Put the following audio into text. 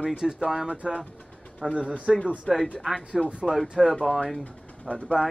Meters diameter, and there's a single stage axial flow turbine at the back.